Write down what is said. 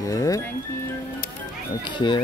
Thank you. Okay.